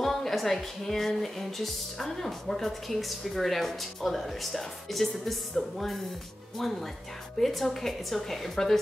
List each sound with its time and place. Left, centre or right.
0.0 s speech: centre
7.3 s a woman's voice: centre